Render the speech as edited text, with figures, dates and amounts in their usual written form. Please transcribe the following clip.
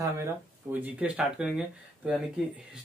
था मेरा, तो जीके स्टार्ट करेंगे। तो यानी कि।